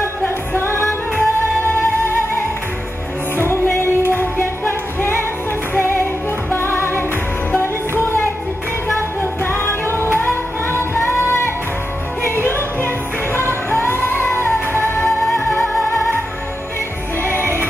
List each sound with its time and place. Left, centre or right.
0.6 s music: left
3.3 s music: left
9.4 s music: left
10.8 s music: left
15.0 s music: centre
17.2 s music: left